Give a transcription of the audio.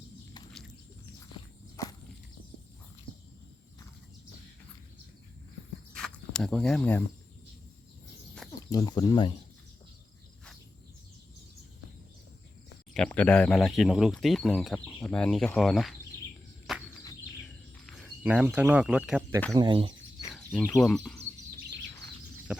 แต่ก็งามงาม โดนฝนใหม่ ครับก็ได้มาลาคีนกลูกตีดหนึ่งครับ ประมาณนี้ก็พอเนาะ น้ำข้างนอกลดครับ แต่ข้างใน ยังท่วม